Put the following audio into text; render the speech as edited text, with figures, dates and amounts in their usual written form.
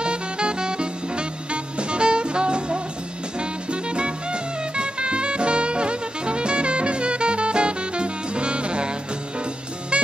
(no speech)